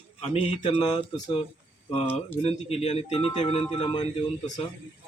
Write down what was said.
आम्हीही त्यांना तसं विनंती केली आणि त्यांनी त्या विनंतीला मान देऊन तसं.